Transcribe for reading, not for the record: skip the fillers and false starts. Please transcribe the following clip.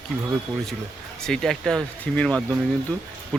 কীভাবে করেছিল, সেইটা একটা থিমের মাধ্যমে কিন্তু।